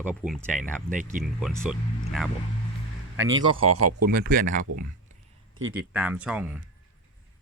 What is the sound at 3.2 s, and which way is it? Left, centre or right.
Speech, right.